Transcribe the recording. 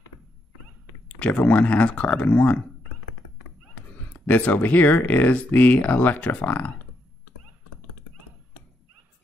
Whichever one has carbon 1. This over here is the electrophile.